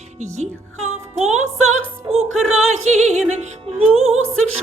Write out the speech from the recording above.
Їхав козак з України, мусив.